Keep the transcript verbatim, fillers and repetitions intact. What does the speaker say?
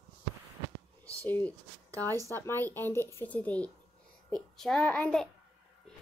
So guys, that might end it for today. Wait, shall I end it?